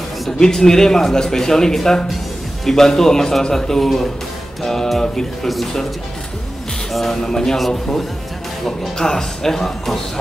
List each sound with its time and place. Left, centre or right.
0.4 s a man's voice: centre
6.9 s a man's voice: centre